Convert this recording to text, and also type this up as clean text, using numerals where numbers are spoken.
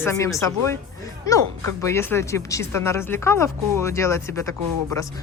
Самим собой. Ну, как бы, если типа, чисто на развлекаловку делать себе такой образ.